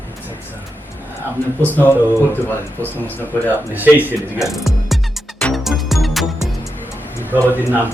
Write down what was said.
আচ্ছা আচ্ছা। আপনি প্রশ্ন করতে পারেন, প্রশ্ন করে আপনি সেই ছেলে। জিজ্ঞাসা করতে পারেন। বাবাজির নাম।